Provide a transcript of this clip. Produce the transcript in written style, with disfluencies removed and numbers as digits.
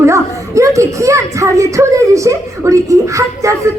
이렇게 귀한 자리에 초대해주신 우리 이 학자수.